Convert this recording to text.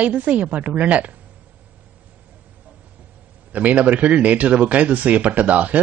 கைது செய்யப்பட்டுள்ளனர். மீனவர்கள் நேற்றிரவு கைது செய்யப்பட்டதாக.